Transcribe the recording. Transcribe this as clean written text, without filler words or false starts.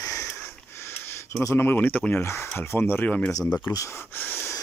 Es una zona muy bonita, coño. Al fondo arriba, mira Santa Cruz.